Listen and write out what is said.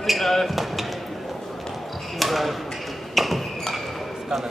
Ty grałeś? Kim grałeś? Skaner.